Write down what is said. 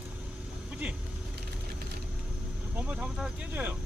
그지? 범퍼 잘못하면 깨져요.